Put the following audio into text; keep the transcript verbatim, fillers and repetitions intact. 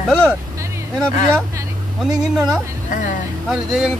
බැලුව. එහෙනම් අපි ගියා. හොඳින් ඉන්න ඕන. හරි දෙයියන්.